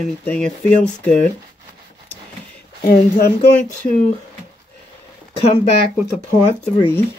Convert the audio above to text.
Anything. It feels good. And I'm going to come back with a part 3.